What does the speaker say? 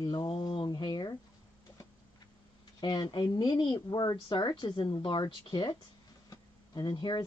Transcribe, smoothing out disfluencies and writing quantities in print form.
Long hair. And a mini WordSearch is in the large kit. And then here is